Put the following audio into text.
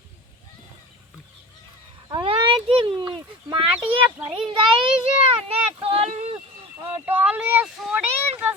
હવે અહીંથી માટીએ ભરીને જાય છે અને ટોલ એ છોડીને.